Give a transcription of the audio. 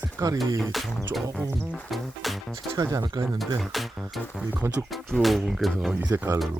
색깔이 저는 조금 칙칙하지 않을까 했는데 이 건축주분께서 이 색깔로.